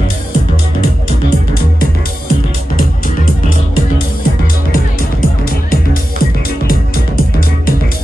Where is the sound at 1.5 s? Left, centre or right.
Left.